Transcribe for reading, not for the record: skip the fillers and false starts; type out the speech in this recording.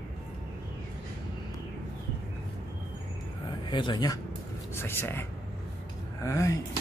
Đấy, hết rồi nhá, sạch sẽ. Đấy.